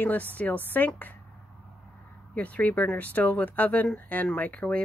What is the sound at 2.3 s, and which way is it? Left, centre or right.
Speech, centre.